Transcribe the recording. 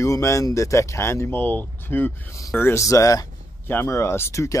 Human detect animal too. There is cameras, two.